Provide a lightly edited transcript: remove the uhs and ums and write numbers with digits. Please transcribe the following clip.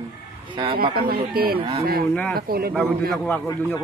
Sa Bacolod pamangkin. muna. Doon muna. Bacolod Bago doon ako.